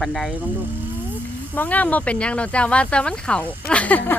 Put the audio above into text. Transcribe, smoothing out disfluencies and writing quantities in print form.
ปานใดบ้างดู บ่งามบ่เป็นหยังดอกจ้าว่าแต่มันเข้า จังว่